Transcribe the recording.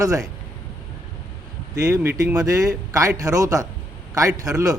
आहे. ते मीटिंगमध्ये काय ठरवतात, काय ठरलं.